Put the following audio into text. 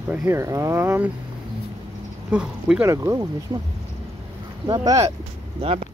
Right here. We got a good one, this one. Not bad. Not bad.